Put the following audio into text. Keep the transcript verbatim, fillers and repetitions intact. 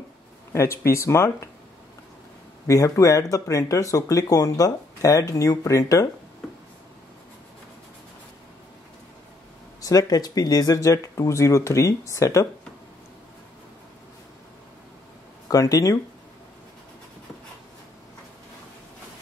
H P Smart. We have to add the printer, so click on the add new printer. Select H P LaserJet two zero three setup. Continue.